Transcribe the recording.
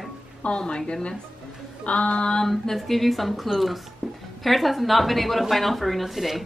Oh my goodness. Let's give you some clues. Paris has not been able to find Alfarina today.